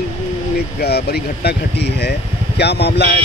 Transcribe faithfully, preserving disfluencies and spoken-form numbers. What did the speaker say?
एक बड़ी घटना घटी है, क्या मामला है?